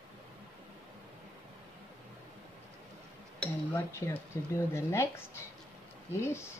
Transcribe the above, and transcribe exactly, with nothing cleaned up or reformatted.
And what you have to do the next is